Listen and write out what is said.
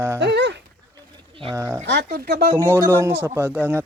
Atod ka ba? Tumulong sa pag-angat.